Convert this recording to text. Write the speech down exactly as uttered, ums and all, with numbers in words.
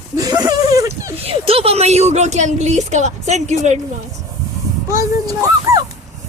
Тупо мои уроки английского. Thank you very much. Сколько?